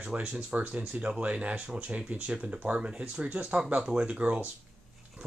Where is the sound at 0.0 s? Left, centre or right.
Right.